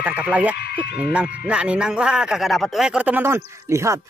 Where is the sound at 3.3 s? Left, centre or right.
Right.